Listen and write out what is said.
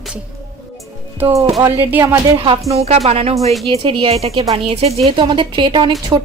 তো অলরেডি আমাদের হাফ নৌকা বানানো হয়ে গিয়েছে, রিয়া এটাকে বানিয়েছে। যেহেতু আমাদের ট্রেটা অনেক ছোট,